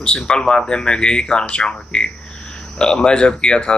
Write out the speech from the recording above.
Simple माध्यम में यही कहना चाहूँगा कि मैं जब किया था।